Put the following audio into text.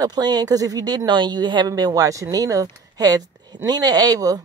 Playing, because if you didn't know and you haven't been watching, Nina and Ava.